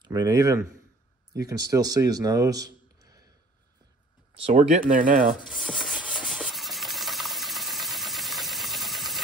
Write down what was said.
I mean, even you can still see his nose. So we're getting there now.